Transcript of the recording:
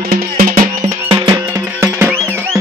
(no speech)